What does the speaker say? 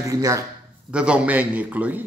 Μια δεδομένη εκλογή.